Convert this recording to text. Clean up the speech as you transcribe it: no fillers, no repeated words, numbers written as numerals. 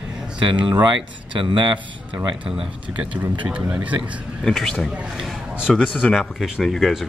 Turn right, turn left, turn right, turn left to get to room 3296. Interesting. So this is an application that you guys have